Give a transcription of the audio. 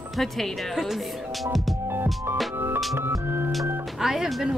Potatoes. I have been